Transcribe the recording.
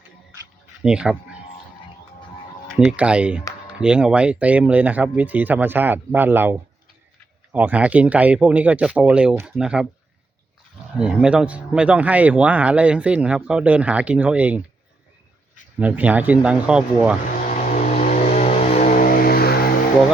นี่ครับ นี่ไก่เลี้ยงเอาไว้เต็มเลยนะครับ วิถีธรรมชาติบ้านเรา ออกหากินไก่พวกนี้ก็จะโตเร็วนะครับ นี่ไม่ต้องให้หัวอาหารอะไรทั้งสิ้นครับเขาเดินหากินเขาเอง หากินตังคอกวัว วัวก็